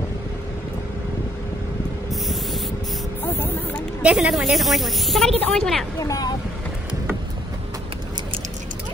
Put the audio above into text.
Oh, There's another one. There's an orange one. Somebody get the orange one out. You're mad.